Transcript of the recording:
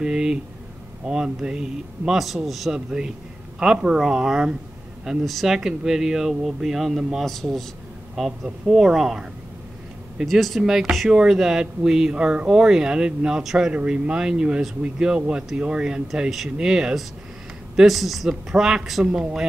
Be on the muscles of the upper arm, and the second video will be on the muscles of the forearm. And just to make sure that we are oriented, and I'll try to remind you as we go what the orientation is, this is the proximal